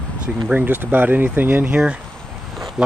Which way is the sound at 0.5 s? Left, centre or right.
Right.